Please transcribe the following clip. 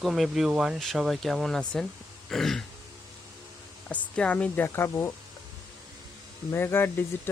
Everyone, সবাই কেমন আছেন? আজকে আমি দেখাবো মেগা ডিজিটাল।